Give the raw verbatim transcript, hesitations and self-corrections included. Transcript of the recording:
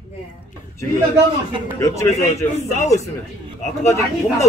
지금 옆집에서 지금 싸우고 있으면 아까까지 겁나.